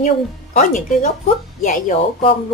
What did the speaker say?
Nhung có những cái góc khuất dạy dỗ con.